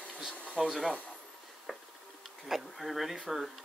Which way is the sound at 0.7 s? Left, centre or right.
Centre.